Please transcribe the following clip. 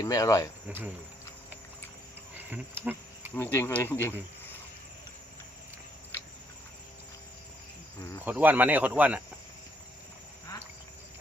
ไม่อร่อย จริงๆจริง คนอ้วนมาเนี่ยคนอ้วนอ่ะ